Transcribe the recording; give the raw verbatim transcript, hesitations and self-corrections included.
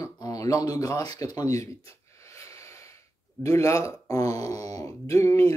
en l'an de grâce quatre-vingt-dix-huit. De là, en deux mille.